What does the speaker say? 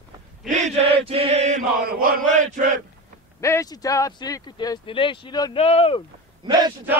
EJ team on a one-way trip. Mission top secret, destination unknown. Mission top.